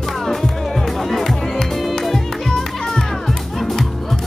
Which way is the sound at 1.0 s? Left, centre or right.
Centre.